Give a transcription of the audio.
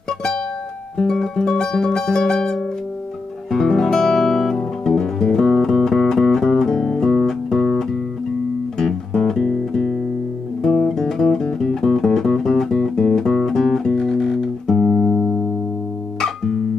(no speech)